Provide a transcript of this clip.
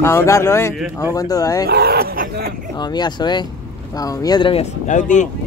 Vamos, Carlos, Vamos con toda, Vamos, amigazo, Vamos, mi otro amigazo. Lauti.